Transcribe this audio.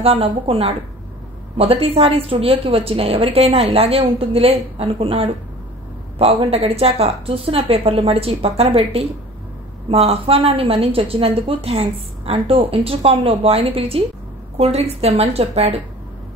నవ్వుకున్నాడు. మొదటిసారి స్టూడియోకి వచ్చిన ఎవరికైనా ఇలాగే ఉంటుందిలే అనుకున్నాడు. పావుగంట గడిచాక చూస్తున్న పేపర్లు మడిచి పక్కన పెట్టి, మా ఆహ్వానాన్ని మన్నించి వచ్చినందుకు thanks అంటూ ఇంటర్కామ్లో బాయ్ని పిలిచి కూల్ డ్రింక్స్ తెమ్మని చెప్పాడు.